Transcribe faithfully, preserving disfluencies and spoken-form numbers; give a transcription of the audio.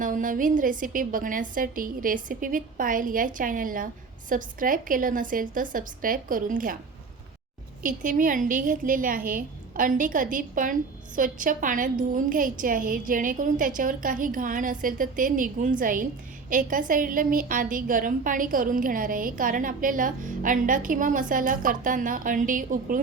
नवनवीन रेसिपी बघण्यासाठी recipe with पायल या चॅनलला सबस्क्राईब केलं नसेल तर सबस्क्राईब करून घ्या. इथे मी अंडी घेतलेले आहे. अंडी कधी पण स्वच्छ पाण्यात धुवून घ्यायची आहे, जेणेकरून त्याच्यावर काही घाण असेल तर ते निघून जाईल. एका साईडला मी आधी गरम पाणी करून घेणार आहे, कारण आपल्याला अंडा खिमा मसाला करताना अंडी उकळून.